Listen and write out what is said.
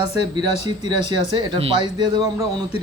আছে, 82, 83 আছে। এটার প্রাইস দিয়ে দেবো আমরা 29।